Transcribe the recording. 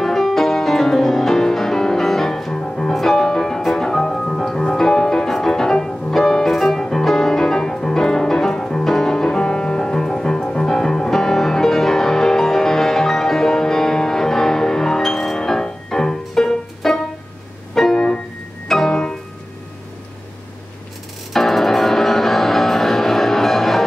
(no speech)